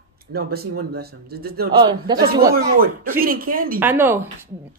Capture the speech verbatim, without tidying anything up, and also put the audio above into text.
No, Blessing one bless them. Just, just, no, Oh, that's what you want. Reward. They're eating candy. I know.